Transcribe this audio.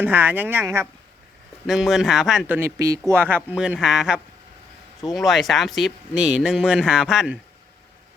หายังครับ15,000ตัวนี้ปีกว่าครับ15,000ครับ สูง130นี่15,000